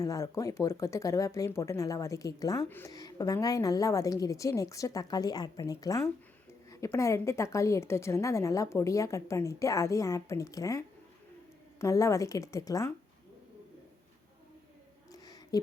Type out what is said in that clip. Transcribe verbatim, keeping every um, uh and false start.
நல்லாயிருக்கும். இப்போ ஒரு கொத்து கருவேப்பிலையும் போட்டு நல்லா வதக்கிக்கலாம். இப்போ வெங்காயம் நல்லா வதங்கிடுச்சு. நெக்ஸ்ட்டு தக்காளி ஆட் பண்ணிக்கலாம். இப்போ நான் ரெண்டு தக்காளி எடுத்து வச்சுருந்தேன், அதை நல்லா பொடியாக கட் பண்ணிவிட்டு அதையும் ஆட் பண்ணிக்கிறேன். நல்லா வதக்கி எடுத்துக்கலாம்.